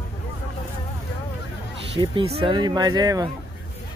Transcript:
Chip insano demais, é, mano.